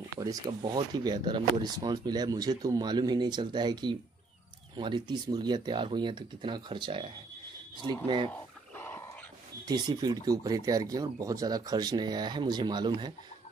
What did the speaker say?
और इसका बहुत ही बेहतर हमको रिस्पांस मिला है। मुझे तो मालूम ही नहीं चलता है कि हमारी 30 मुर्गियाँ तैयार हुई हैं तो कितना खर्च आया है, इसलिए मैं देसी फीड के ऊपर ही तैयार किया और बहुत ज़्यादा खर्च नहीं आया है, मुझे मालूम है।